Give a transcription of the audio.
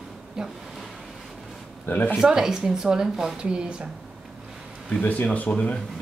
Yup. The left I saw that it's been swollen for 3 days. Previously not swollen, eh?